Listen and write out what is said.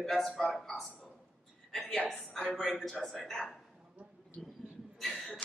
The best product possible. And yes, I'm wearing the dress right now.